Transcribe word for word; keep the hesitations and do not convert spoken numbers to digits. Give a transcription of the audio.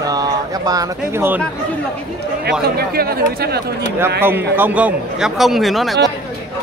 ép ba nó kỹ hơn. ép không, ép kia các thứ chắc là thôi nhìn ép không không không, ép không thì nó lại có.